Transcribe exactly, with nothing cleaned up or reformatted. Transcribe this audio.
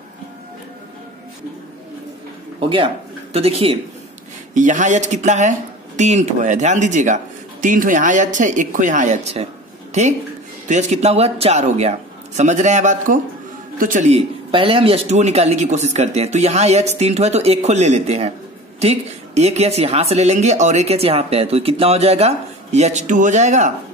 हो गया। तो देखिए यहाँ एच कितना है, तीन ठो है, ध्यान दीजिएगा, तीन ठो यहाँ एच है, एक ठो यहाँ एच है, ठीक। तो एच कितना हुआ, चार हो गया। समझ रहे हैं बात को। तो चलिए पहले हम H two O निकालने की कोशिश करते हैं। तो यहाँ एच तीन ठो है तो एक को ले लेते हैं, ठीक, एक एच यहाँ से ले लेंगे और एक एच यहाँ पे है, तो कितना हो जाएगा, एच टू हो जाएगा।